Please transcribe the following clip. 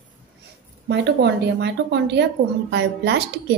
mitochondria को हम बायोब्लास्ट के